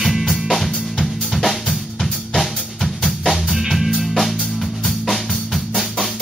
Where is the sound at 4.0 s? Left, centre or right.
Centre.